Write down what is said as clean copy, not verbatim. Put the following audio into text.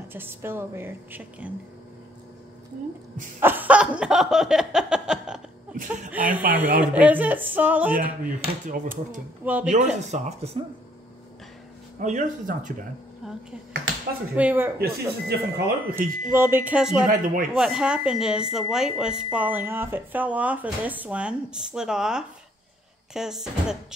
To spill over your chicken. Oh, no. I'm fine with it. Is it solid? Yeah, you cooked it, overcooked it. Well, yours is soft, isn't it? Oh, yours is not too bad. Okay. That's okay. Yeah, see, this is a different color because well, because you had the white. What happened is the white was falling off. It fell off of this one, slid off, because the